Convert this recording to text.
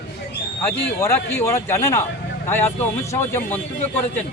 কাজেই ওরা কি ওরা জানে না। তাই আজকে অমিত শাহ যে মন্তব্য করেছেন।